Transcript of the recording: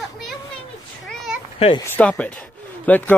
Liam made me trip. Hey, stop it. Let go.